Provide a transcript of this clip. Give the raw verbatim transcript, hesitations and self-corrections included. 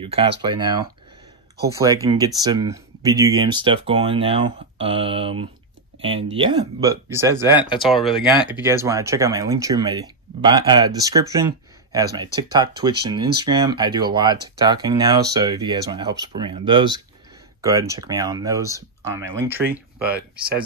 Do cosplay now. Hopefully I can get some video game stuff going now. Um, and yeah, but besides that, that's all I really got. If you guys wanna check out my link tree in my uh, description, it has my TikTok, Twitch, and Instagram. I do a lot of TikToking now, so if you guys wanna help support me on those, go ahead and check me out on those on my link tree. But besides